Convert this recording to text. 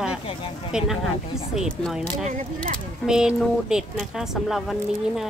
เป็นอาหารพิเศษหน่อยนะคะ เมนูเด็ดนะคะสำหรับวันนี้นะ